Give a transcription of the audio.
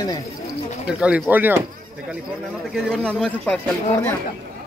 De California. De California. ¿No te quieres llevar unas nueces para California?